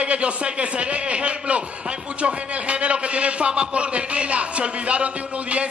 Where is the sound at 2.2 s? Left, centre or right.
Right.